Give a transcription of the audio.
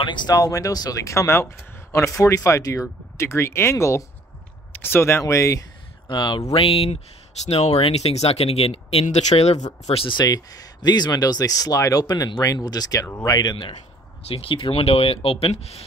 Awning style windows, so they come out on a 45-degree angle, so that way rain, snow, or anything's not going to get in the trailer versus, say, these windows, they slide open and rain will just get right in there. So you can keep your window open.